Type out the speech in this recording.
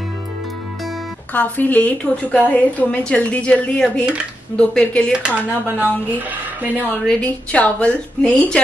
काफ़ी लेट हो चुका है तो मैं जल्दी जल्दी अभी दोपहर के लिए खाना बनाऊंगी। मैंने ऑलरेडी चावल नहीं।